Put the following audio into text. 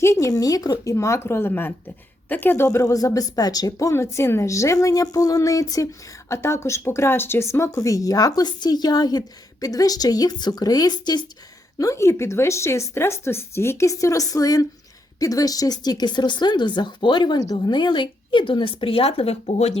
Необхідні мікро- і макроелементи. Таке добриво забезпечує повноцінне живлення полуниці, а також покращує смакові якості ягід, підвищує їх цукристість, ну і підвищує стресостійкість рослин, підвищує стійкість рослин до захворювань, до гнилей і до несприятливих погодних.